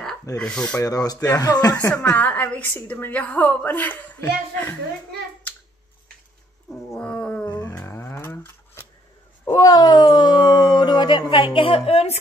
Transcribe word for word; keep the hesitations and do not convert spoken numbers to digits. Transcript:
Ja, det håber jeg da også, det er. Jeg håber så meget. Jeg vil ikke sige det, men jeg håber det. Vi er så gyldne. Wow. Ja. Wow, det var den ring, jeg havde ønsket.